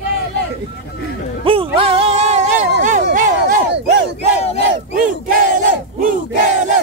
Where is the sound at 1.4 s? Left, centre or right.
Right.